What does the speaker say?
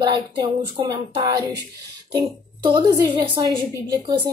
Hebraico, tem alguns comentários, tem todas as versões de Bíblia que você